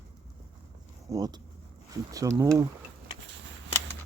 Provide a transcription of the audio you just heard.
От, підтягнув.